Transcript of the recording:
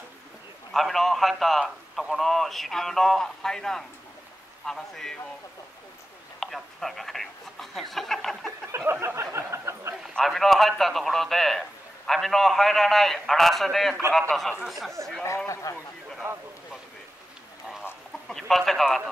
網の入ったところの支流の入らん荒瀬をやったらかかります。網の入ったところで網の入らない荒瀬でかかったそうです。白浜のとこを引いたら一発で。一発でかかった。